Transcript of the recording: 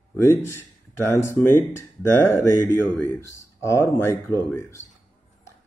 Which transmit the radio waves or microwaves.